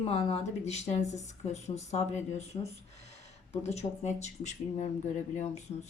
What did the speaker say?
Manada bir dişlerinizi sıkıyorsunuz, sabrediyorsunuz. Burada çok net çıkmış, bilmiyorum görebiliyor musunuz?